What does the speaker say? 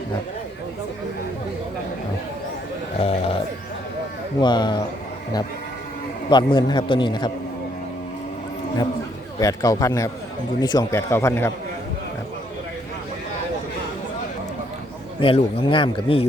นะครับ เอา งัว นะครับ หลอดหมื่นนะครับตัวนี้นะครับ นะครับ8-9 พันนะครับอยู่ในช่วง8-9 พันนะครับ นะครับ แม่ลูกงามๆกับมีอยู่